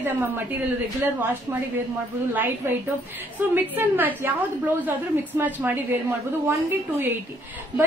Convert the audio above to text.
Material regular wash ಮಾಡಿ wear ಮಾಡಬಹುದು. Light weight. So mix and match, ಯಾವ್ದು blouse ಆದ್ರೂ ಮಿಕ್ಸ್ ಮ್ಯಾಚ್ ಮಾಡಿ ವೇರ್ ಮಾಡಬಹುದು. Only 280.